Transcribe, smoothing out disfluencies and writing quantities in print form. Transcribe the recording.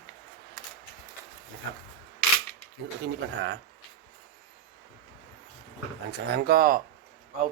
นะครับ นี่ตัวที่มีปัญหา หลังจากนั้นก็เอา